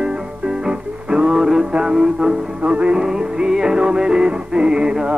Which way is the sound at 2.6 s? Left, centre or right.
Right.